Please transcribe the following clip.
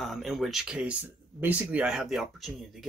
In which case, basically I have the opportunity to get